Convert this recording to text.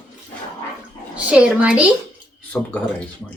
Share ಮಾಡಿ, subscribe ಮಾಡಿ.